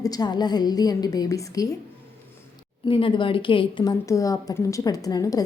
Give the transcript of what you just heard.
అది చాలా హెల్దీ అండి బేబీస్కి. నేను అది వాడికి 8th month అప్పటి నుంచి పెడుతున్నాను.